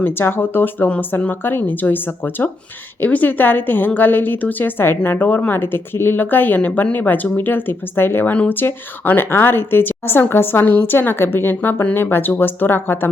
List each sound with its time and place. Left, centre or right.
0.0 s a woman's voice: left